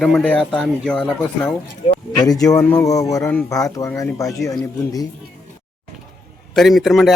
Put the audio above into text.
म्हणजे आता आम्ही जेवायला बसलो. तरी जेवण मग वरण भात, वांगानी भाजी आणि बुंदी. तरी मित्रमंडळी.